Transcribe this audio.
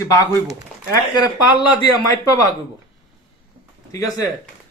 বাঘ হইব, একেবারে পাল্লা দিয়ে মাইপা বাঘ হইব, ঠিক আছে?